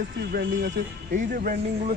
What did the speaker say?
Branding আছে। এই যে ব্র্যান্ডিংগুলো।